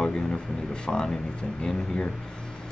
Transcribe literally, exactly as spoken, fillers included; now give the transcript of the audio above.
Login if we need to find anything in here.